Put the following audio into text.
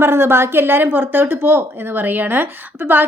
പറഞ്ഞത്, ബാക്കി എല്ലാവരും പുറത്തോട്ട് പോ എന്ന് പറയുകയാണ്. അപ്പോൾ ബാക്കി